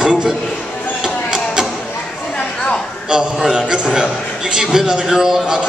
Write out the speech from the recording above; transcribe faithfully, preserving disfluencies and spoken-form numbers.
Pooping? Oh, right on. Good for him. You keep hitting on the girl, and I'll keep.